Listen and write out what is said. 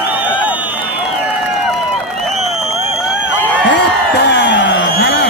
Hoppa!